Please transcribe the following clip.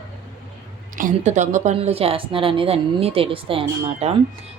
ఎంత దొంగ పనులు చేస్తున్నాడు అనేది అన్నీ తెలుస్తాయి అన్నమాట.